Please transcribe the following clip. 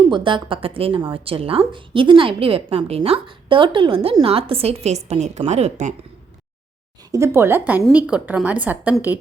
புத்தாக்கு பக்கத்துலேயே நம்ம வச்சிடலாம். இது நான் எப்படி வைப்பேன் அப்படின்னா, டர்ட்டில் வந்து north side face பண்ணியிருக்க மாதிரி வைப்பேன். இது போல் தண்ணி கொட்டுற மாதிரி சத்தம்.